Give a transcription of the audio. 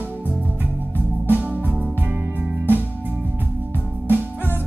For this